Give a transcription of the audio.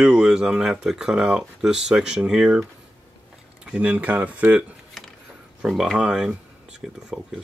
Do is I'm gonna have to cut out this section here and then kind of fit from behind. Let's get the focus.